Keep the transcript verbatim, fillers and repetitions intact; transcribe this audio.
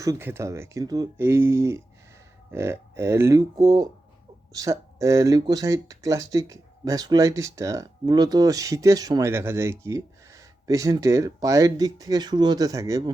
ওষুধ খেতে হবে। কিন্তু এই লিউকো লিউকোসাইট ক্লাস্টিক ভ্যাসকুলাইটিসটা মূলত শীতের সময় দেখা যায় কি, পেশেন্টের পায়ের দিক থেকে শুরু হতে থাকে এবং।